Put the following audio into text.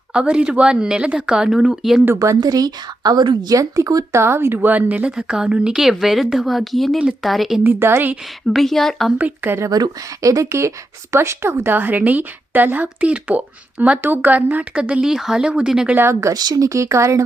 ಅವರಿರುವ ನೆಲದ ಕಾನೂನು ಎಂದು ಬಂದರೆ ಅವರು ಎಂದಿಗೂ ತಾವಿರುವ ನೆಲದ ಕಾನೂನಿಗೆ ವಿರುದ್ಧವಾಗಿಯೇ ನಿಲ್ಲುತ್ತಾರೆ ಎಂದಿದ್ದಾರೆ ಬಿಆರ್ ಅಂಬೇಡ್ಕರ್ ಅವರು. ಇದಕ್ಕೆ ಸ್ಪಷ್ಟ ಉದಾಹರಣೆ ತಲಾಖ್ ತೀರ್ಪು ಮತ್ತು ಕರ್ನಾಟಕದಲ್ಲಿ ಹಲವು ದಿನಗಳ ಘರ್ಷಣೆಗೆ ಕಾರಣ.